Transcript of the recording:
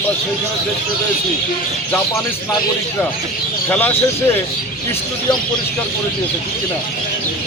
সেইখানে দেখতে পেয়েছি জাপানিজ নাগরিকরা খেলা শেষে স্টেডিয়াম পরিষ্কার করে দিয়েছে, ঠিক কিনা?